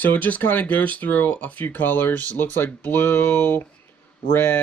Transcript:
So it just kind of goes through a few colors. Looks like blue, red.